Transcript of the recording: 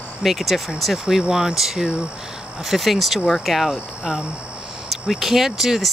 make a difference, if we want to, for things to work out. We can't do the